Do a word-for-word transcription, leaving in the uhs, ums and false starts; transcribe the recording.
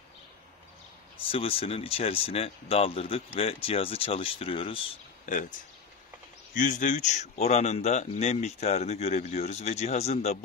Sıvısının içerisine daldırdık ve cihazı çalıştırıyoruz. Evet. yüzde üç oranında nem miktarını görebiliyoruz ve cihazın da